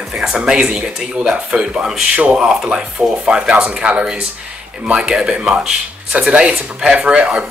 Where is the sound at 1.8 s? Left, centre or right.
Centre.